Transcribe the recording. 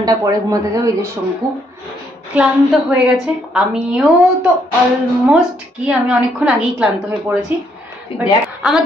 ঘন্টা পরে ঘুমাতে যাবো। এই যে শঙ্কু ক্লান্ত হয়ে গেছে, আমিও তো অলমোস্ট কি আমি অনেকক্ষণ আগেই ক্লান্ত হয়ে পড়েছি। আমার।